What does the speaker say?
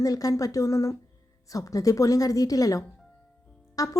നിൽക്കാൻ പറ്റുമെന്നൊന്നും സ്വപ്നത്തിൽ പോലും കരുതിയിട്ടില്ലല്ലോ. അപ്പോൾ.